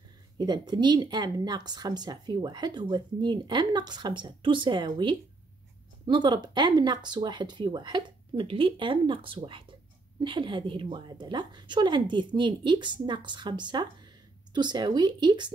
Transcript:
إذا 2 m ناقص 5 في 1 هو 2 m ناقص 5 تساوي، نضرب m ناقص 1 في 1 تمد لي m ناقص 1. نحل هذه المعادلة. شغل عندي 2 x ناقص 5 تساوي x.